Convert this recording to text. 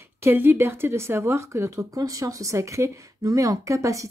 Quelle liberté de savoir que notre conscience sacrée nous met en capacité.